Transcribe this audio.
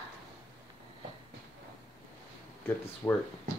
Get this work.